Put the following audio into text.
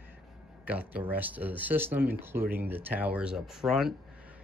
Got the rest of the system, including the towers up front.